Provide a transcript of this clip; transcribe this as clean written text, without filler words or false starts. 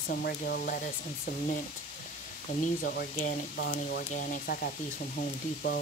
Some regular lettuce and some mint. And these are organic, Bonnie Organics. I got these from Home Depot.